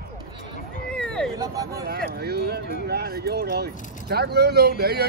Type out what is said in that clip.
Đừng ra thì vô rồi. Sát lưới luôn để.